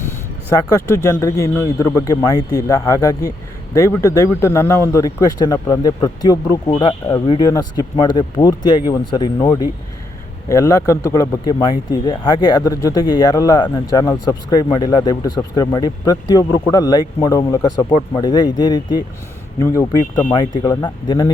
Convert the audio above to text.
ಸಾಕಷ್ಟು ಜನರಿಗೆ ಇನ್ನೂ ಇದ್ರ ಬಗ್ಗೆ ಮಾಹಿತಿ ಇಲ್ಲ. ಹಾಗಾಗಿ ದಯವಿಟ್ಟು ದಯವಿಟ್ಟು ನನ್ನ ಒಂದು ರಿಕ್ವೆಸ್ಟ್ ಏನಪ್ಪ ಅಂದರೆ, ಪ್ರತಿಯೊಬ್ಬರೂ ಕೂಡ ವೀಡಿಯೋನ ಸ್ಕಿಪ್ ಮಾಡದೆ ಪೂರ್ತಿಯಾಗಿ ಒಂದು ಸರಿ ನೋಡಿ. ಎಲ್ಲ ಕಂತುಗಳ ಬಗ್ಗೆ ಮಾಹಿತಿ ಇದೆ. ಹಾಗೆ ಅದರ ಜೊತೆಗೆ ಯಾರೆಲ್ಲ ನನ್ನ ಚಾನಲ್ ಸಬ್ಸ್ಕ್ರೈಬ್ ಮಾಡಿಲ್ಲ, ದಯವಿಟ್ಟು ಸಬ್ಸ್ಕ್ರೈಬ್ ಮಾಡಿ. ಪ್ರತಿಯೊಬ್ಬರು ಕೂಡ ಲೈಕ್ ಮಾಡುವ ಮೂಲಕ ಸಪೋರ್ಟ್ ಮಾಡಿದೆ. ಇದೇ ರೀತಿ ನಿಮಗೆ ಉಪಯುಕ್ತ ಮಾಹಿತಿಗಳನ್ನು ದಿನನಿತ್ಯ.